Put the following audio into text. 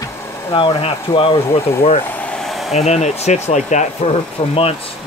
An hour and a half, 2 hours worth of work. And then it sits like that for months.